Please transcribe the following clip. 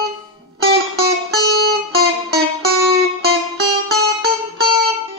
(no speech)